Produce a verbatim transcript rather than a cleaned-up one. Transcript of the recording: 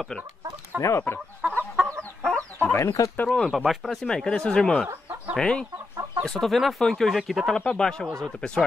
Ópera. Né, Ópera? Vai no cantarolando, pra baixo, pra cima aí. Cadê suas irmãs? Hein? Eu só tô vendo a Funk hoje aqui, deve tá lá pra baixo as outras, pessoal.